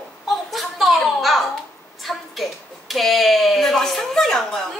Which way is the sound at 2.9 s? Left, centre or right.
Centre.